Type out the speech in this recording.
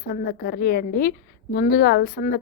అలసంద కర్రీ అండి. ముందుగా అలసంద.